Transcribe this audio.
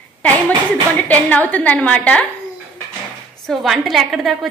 Time వచ్చేసి ఇదిగోండి 10 అవుతుంది అనమాట. సో వంటలు ఎక్కడి దాకా